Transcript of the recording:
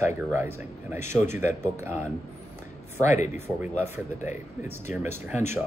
Tiger Rising. And I showed you that book on Friday before we left for the day. It's Dear Mr. Henshawe